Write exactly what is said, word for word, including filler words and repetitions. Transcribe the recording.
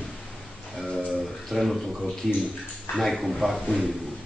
E, trenutno kao tim najkompaktniji.